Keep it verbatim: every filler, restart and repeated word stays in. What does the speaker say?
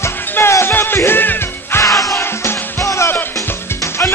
Now let me hear. I want. Hold up.